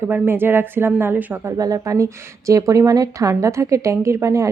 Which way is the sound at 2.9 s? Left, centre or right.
Right.